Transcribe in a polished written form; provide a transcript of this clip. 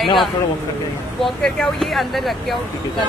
मैं थोड़ा वॉक करके वॉक करके आओ, ये अंदर रख के आओ।